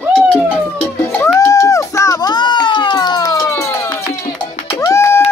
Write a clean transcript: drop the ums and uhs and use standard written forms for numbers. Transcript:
¡Sabor!